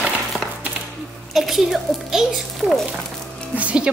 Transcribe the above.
Ik zie er opeens vol. Dan zit je.